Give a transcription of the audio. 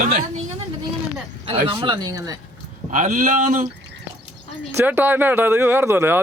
നീങ്ങുന്നുണ്ട്, നീങ്ങുന്നുണ്ട്. അല്ല, നമ്മളാ നീങ്ങുന്നേ. അല്ലാന്ന്. ചേട്ടാ, എന്നാ ചേട്ടാ ഇത് വേറെ?